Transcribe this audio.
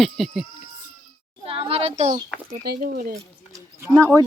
আমারও তো ওটাই তো বলে। না, ওই।